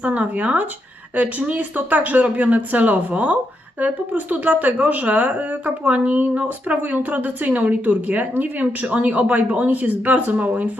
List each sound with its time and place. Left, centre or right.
0.0 s speech: right